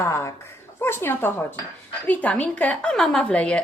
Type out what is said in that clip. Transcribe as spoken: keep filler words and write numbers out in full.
Właśnie o to chodzi. Witaminkę, a mama wleje.